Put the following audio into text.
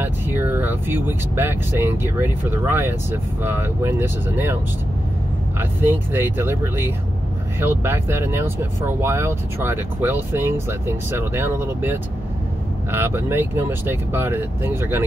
Here a few weeks back saying get ready for the riots if when this is announced. I think they deliberately held back that announcement for a while to try to quell things, let things settle down a little bit. But make no mistake about it, things are going to